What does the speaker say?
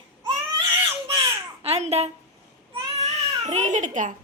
എന്താ റീലെടുക്കാ?